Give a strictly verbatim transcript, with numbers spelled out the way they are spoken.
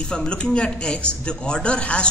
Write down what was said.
If I'm looking at X, the order has